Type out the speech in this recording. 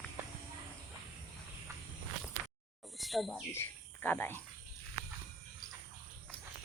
অবস্থা বাড়ির কাদায়।